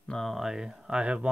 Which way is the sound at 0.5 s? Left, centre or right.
Centre.